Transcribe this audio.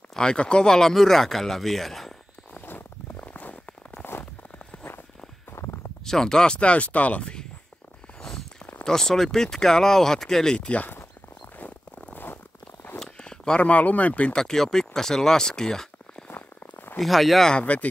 Aika kovalla myräkällä vielä. Se on taas täys talvi. Tossa oli pitkää lauhat kelit ja varmaan lumenpintakin jo pikkasen laski ja ihan jäähän veti.